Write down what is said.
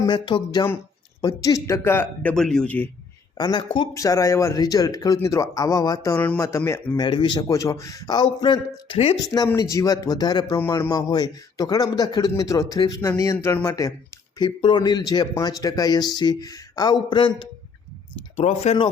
મેથોક્ઝામ 25% WG. આના ખૂબ સારા એવા રિઝલ્ટ ખેડૂત મિત્રો આવા વાતાવરણમાં તમે મેળવી શકો છો. આ ઉપરાંત થ્રિપ્સ નામની જીવાત વધારે પ્રમાણમાં હોય તો ઘણા બધા ખેડૂત મિત્રો થ્રિપ્સના નિયંત્રણ માટે ફિપ્રોનિલ છે 5% એસસી, આ ઉપરાંત પ્રોફેનો.